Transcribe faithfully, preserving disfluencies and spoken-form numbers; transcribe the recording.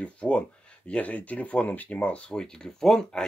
Телефон. Я телефоном снимал свой телефон, а